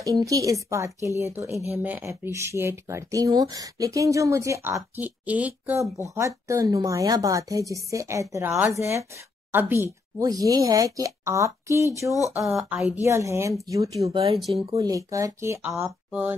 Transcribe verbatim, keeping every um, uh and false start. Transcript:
इनकी इस बात के लिए तो इन्हें मैं अप्रिशिएट करती हूँ। लेकिन जो मुझे आपकी एक बहुत नुमाया बात है जिससे एतराज़ है अभी, वो ये है कि आपकी जो आइडियल हैं यूट्यूबर जिनको लेकर के आप।